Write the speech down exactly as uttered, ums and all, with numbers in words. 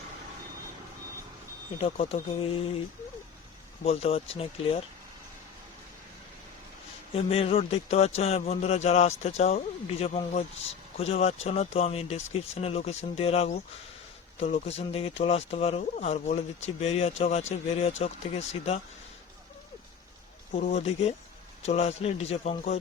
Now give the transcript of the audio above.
এটা কত কেবি বলতে পারছি না ক্লিয়ার। এই মেন রোড দেখতে পাচ্ছ। হ্যাঁ বন্ধুরা, যারা আসতে চাও ডিজে পঙ্কজ খুঁজে পাচ্ছ না, তো আমি ডেসক্রিপশনে লোকেশন দিয়ে রাখবো, তো লোকেশন থেকে চলে আসতে পারো। আর বলে দিচ্ছি, বেরিয়া চক আছে, বেরিয়া চক থেকে সিধা পূর্ব দিকে চলে আসলে ডিজে পঙ্কজ।